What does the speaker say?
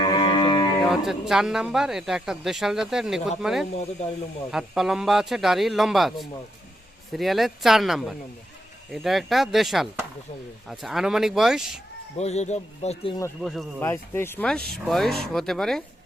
এটা হচ্ছে 4 নাম্বার। এটা একটা দেশাল জাতের নিখুঁত মানে। লম্বা আছে, দাড়ি লম্বা আছে। হাত পা লম্বা আছে, দাড়ি লম্বা আছে। লম্বা আছে। সিরিয়ালের 4 নাম্বার। নম্বর। এটা একটা দেশাল। দেশাল গরু। আচ্ছা, আনুমানিক বয়স? বয়স এটা 22-23 মাস বয়স হবে ভাই। 22-23 মাস বয়স হতে পারে।